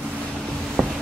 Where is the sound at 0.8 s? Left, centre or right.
Centre.